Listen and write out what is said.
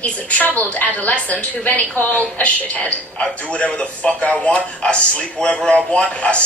He's a troubled adolescent who many call a shithead. I do whatever the fuck I want. I sleep wherever I want. I